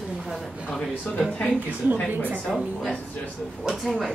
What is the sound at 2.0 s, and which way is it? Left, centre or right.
Speech, right.